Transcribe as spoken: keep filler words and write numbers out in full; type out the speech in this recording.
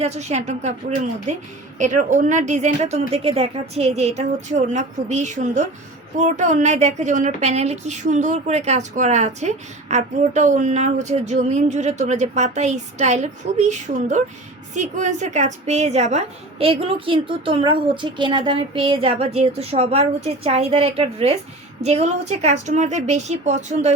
যাচ্ছ শ্যান্টম কাপড়ের মধ্যে। এটার ওড়নার ডিজাইনটা তোমাদেরকে দেখাচ্ছি। এই যে এটা হচ্ছে ওড়না, খুবই সুন্দর। পুরোটা ওড়নায় দেখা যায় ওনার প্যানেলে কি সুন্দর করে কাজ করা আছে। আর পুরোটা ওড়নার হচ্ছে জমিন জুড়ে তোমরা যে পাতা স্টাইল খুবই সুন্দর সিকোয়েন্সের কাজ পেয়ে যাবা। এগুলো কিন্তু তোমরা হচ্ছে কেনা দামে পেয়ে যাবা, যেহেতু সবার হচ্ছে চাহিদার একটা ড্রেস, যেগুলো হচ্ছে কাস্টমারদের বেশি পছন্দ।